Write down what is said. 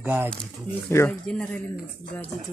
Ufugaji tu. Ni ufugaji, generally ni ufugaji tu.